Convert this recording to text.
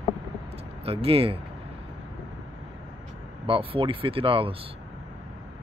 Again, about $40, $50.